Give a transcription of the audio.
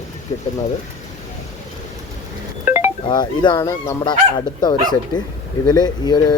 കിട്ടുന്നത്. ഇതാണ് നമ്മുടെ അടുത്ത ഒരു സെറ്റ്. ഇതിൽ ഈ ഒരു